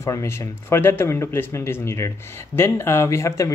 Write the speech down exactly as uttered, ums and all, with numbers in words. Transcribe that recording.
Information. For that, the window placement is needed. Then uh, we have the